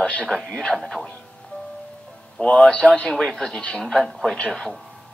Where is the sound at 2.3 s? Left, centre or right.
Left.